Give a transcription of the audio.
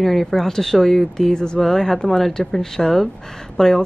I forgot to show you these as well. I had them on a different shelf, but I